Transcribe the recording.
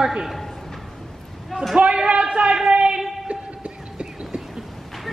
Support your outside rein.